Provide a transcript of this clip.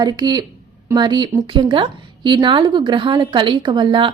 వారికి మరి ముఖ్యంగా ఈ 4 గ్రహాల కలయిక వల్ల.